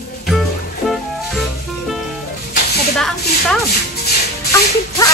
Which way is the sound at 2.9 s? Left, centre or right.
Centre.